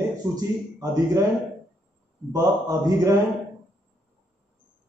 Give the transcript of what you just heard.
सूची अधिग्रहण, ब अभिग्रहण।